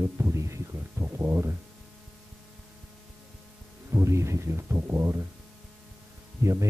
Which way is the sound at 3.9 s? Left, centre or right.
Right.